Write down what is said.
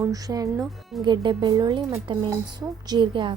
ಹುಣಸೆಹಣ್ಣು, ಗೆಡ್ಡೆ ಬೆಳ್ಳುಳ್ಳಿ ಮತ್ತು ಮೆಣಸು, ಜೀರಿಗೆ.